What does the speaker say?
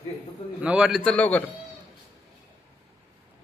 9 वाजले, चल लवकर.